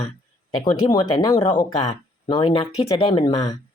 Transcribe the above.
แต่คนที่มัวแต่นั่งรอโอกาสน้อยนักที่จะได้มันมา